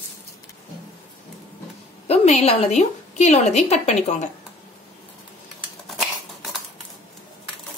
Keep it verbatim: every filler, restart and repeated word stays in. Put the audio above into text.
இப்போ மேலே உள்ளதையும் கீழே உள்ளதையும் கட் பண்ணிக்கோங்க.